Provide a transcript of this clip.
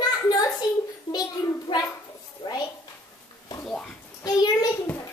Not noticing making breakfast, right? Yeah. Yeah, you're making breakfast.